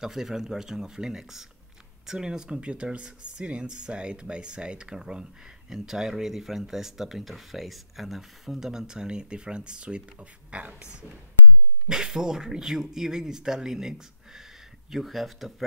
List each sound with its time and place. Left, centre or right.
0.0 s speech: centre